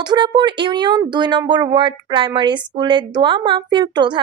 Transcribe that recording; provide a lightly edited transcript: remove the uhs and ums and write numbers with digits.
Mathurapur union ২ নম্বর word primary স্কুলের দোয়া মাহফিল প্রধান।